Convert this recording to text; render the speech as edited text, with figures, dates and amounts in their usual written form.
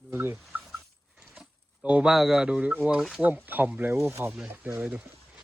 ดูสิ โตมากอะดูดิอ้วนอ้วนผอมเลยอ้วนผอมเลยเดี๋ยวไปดู